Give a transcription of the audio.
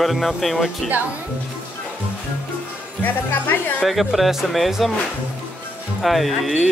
Agora não tenho aqui. Dá um. Ela tá trabalhando. Pega pra essa mesa. Aí.